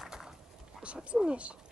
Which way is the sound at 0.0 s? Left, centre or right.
Centre.